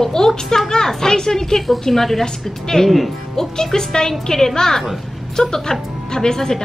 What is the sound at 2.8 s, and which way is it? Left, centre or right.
Speech, centre.